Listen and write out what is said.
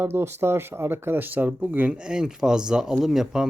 Dostlar, arkadaşlar, bugün en fazla alım yapan